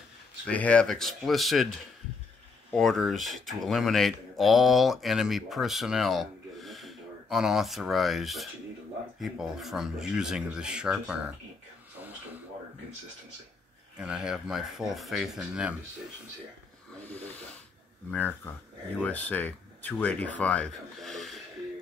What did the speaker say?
They have explicit orders to eliminate all enemy personnel, unauthorized people from using this sharpener. And I have my full faith in them. America, USA, 285.